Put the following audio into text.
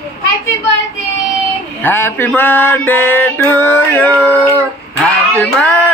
Happy birthday. Happy birthday to you. Happy.